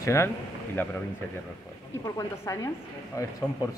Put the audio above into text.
Nacional y la provincia de Tierra del Fuego. ¿Y por cuántos años? Son por